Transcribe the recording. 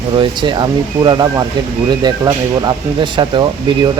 রয়েছে। আমি পুরাটা মার্কেট ঘুরে দেখলাম এবং আপনাদের সাথেও ভিডিওটা।